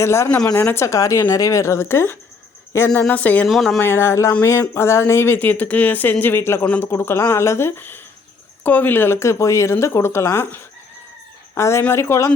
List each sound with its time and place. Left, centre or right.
0.0 s speech: left
3.1 s speech: left
3.4 s speech: centre
3.8 s speech: left
6.9 s speech: left
11.5 s speech: left